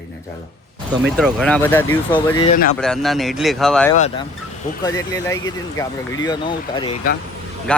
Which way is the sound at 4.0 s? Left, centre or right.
Centre.